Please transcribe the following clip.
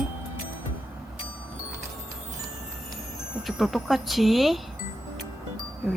이쪽도 똑같이.